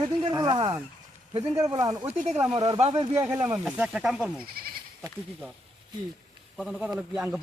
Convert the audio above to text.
সেদিনকার বলাহান, সেদিনকার বলাহান ওইতে দেখলাম আর বাপের বিয়া খেলাম আমি। আচ্ছা, একটা কাম করবো, তা তুই কি কর? কি? কথা না কথা কি আঙ্গ।